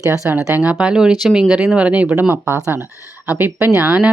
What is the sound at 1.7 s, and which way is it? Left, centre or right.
Speech, right.